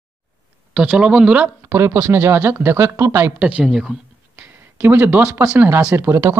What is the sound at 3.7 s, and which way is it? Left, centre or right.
Speech, centre.